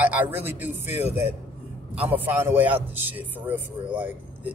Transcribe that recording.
I really do feel that I'm gonna find a way out this shit, for real, for real. Like,